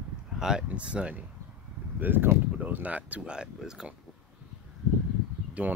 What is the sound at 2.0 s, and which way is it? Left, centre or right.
Speech, right.